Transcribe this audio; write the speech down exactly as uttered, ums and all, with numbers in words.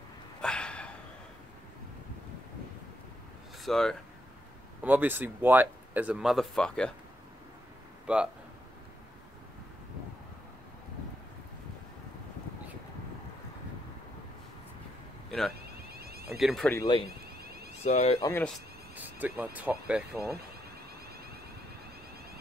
So I'm obviously white as a motherfucker, but you know, I'm getting pretty lean. So I'm gonna stick my top back on.